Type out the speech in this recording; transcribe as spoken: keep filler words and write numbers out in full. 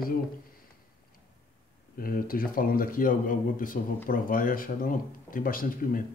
Eu, eu tô já falando aqui, alguma pessoa vai provar e achar, não, tem bastante pimenta.